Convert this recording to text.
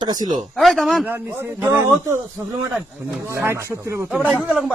টাকা ছিল। 60-70 বছর।